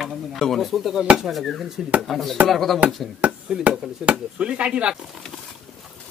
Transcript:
Solar কথা বলছেন, শুলি দাও খালি, শুলি দাও, শুলি কাটি রাখ।